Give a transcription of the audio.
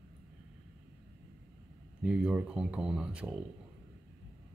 New York, Hong Kong, and Seoul.